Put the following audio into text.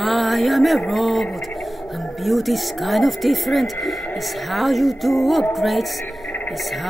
I am a robot, and beauty's kind of different. It's how you do upgrades. It's how.